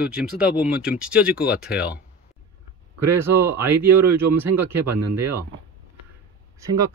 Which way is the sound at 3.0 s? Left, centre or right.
Centre.